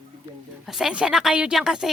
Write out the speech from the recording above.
Pasensya na kayo dyan kasi.